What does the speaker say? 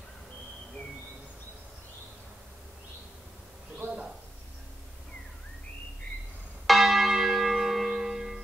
Seconda.